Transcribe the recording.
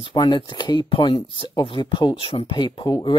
One of the key points of reports from people.